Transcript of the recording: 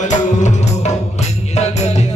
ఎంత.